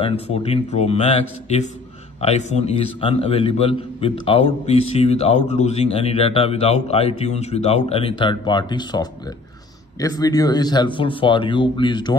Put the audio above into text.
And 14 Pro Max if iPhone is unavailable, without PC, without losing any data, without iTunes, without any third-party software. If video is helpful for you, please don't